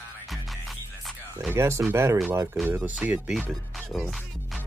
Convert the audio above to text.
They got some battery life because it'll see it beeping. So.